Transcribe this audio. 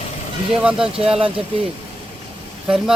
విజయవంతం చేయాలని చెప్పి కరీంనగర్.